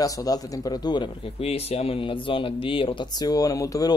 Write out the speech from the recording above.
Grasso ad alte temperature, perché qui siamo in una zona di rotazione molto veloce.